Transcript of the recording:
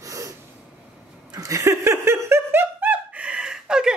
Okay.